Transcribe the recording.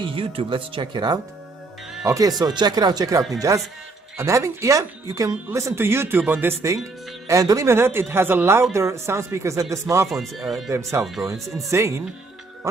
YouTube. Let's check it out. Okay, so check it out, Ninjas. I'm having, yeah, you can listen to YouTube on this thing. And believe it or not, it has a louder sound speakers than the smartphones themselves, bro. It's insane.